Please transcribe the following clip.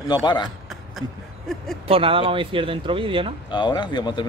No para. Pues nada, vamos a decir dentro vídeo, ¿no? Ahora, vamos a terminar.